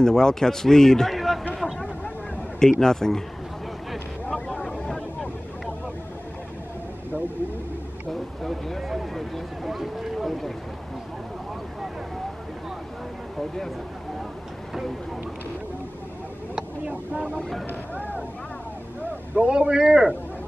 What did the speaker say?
The Wildcats lead 8-0. Go over here.